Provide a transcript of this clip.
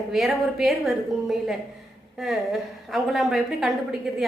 வேற ஒரு பேர் வருது உண்மையில். அவங்கள நம்ம எப்படி கண்டுபிடிக்கிறது?